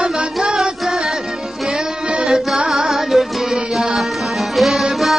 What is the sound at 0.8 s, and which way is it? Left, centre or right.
Music, centre.